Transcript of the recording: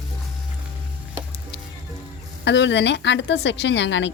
അതുപോലെ തന്നെ അടുത്ത സെക്ഷൻ ഞാൻ കാണിക്കാം.